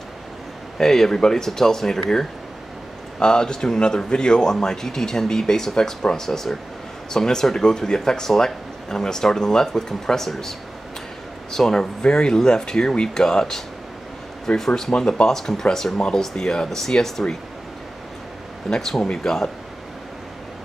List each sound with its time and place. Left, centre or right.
0.7 s speech: centre
11.5 s speech: centre
18.7 s speech: centre